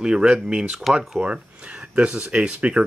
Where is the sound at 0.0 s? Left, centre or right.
Centre.